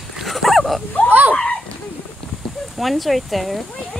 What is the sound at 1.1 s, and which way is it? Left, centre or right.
Speech, right.